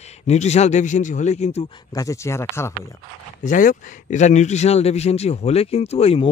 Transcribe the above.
Nutritional deficiency হলেই কিন্তু গাছের চেহারা খারাপ হয়ে যাবে। যাই হোক, এটা নিউট্রিশনাল ডেফিসিয়েন্সি হলে কিন্তু এই।